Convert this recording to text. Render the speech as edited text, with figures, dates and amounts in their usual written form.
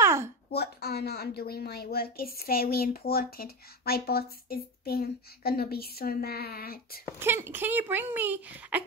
What, Anna? I'm doing my work. It's very important. My boss is gonna be so mad. Can you bring me a